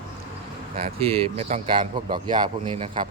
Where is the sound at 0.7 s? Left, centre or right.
Right.